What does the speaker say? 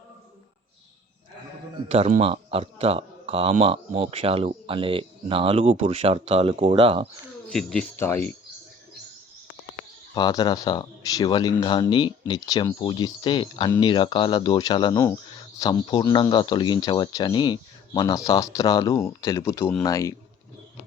ధర్మ, అర్థ, కామ, మోక్షాలు అనే నాలుగు పురుషార్థాలు కూడా సిద్ధిస్తాయి. పాదరస శివలింగాన్ని నిత్యం పూజిస్తే అన్ని రకాల దోషాలను సంపూర్ణంగా తొలగించవచ్చని మన శాస్త్రాలు తెలుపుతున్నాయి.